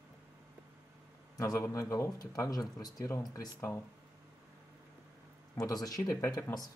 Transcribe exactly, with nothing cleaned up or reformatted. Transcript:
На заводной головке также инкрустирован кристалл. Водозащитой пять атмосфер.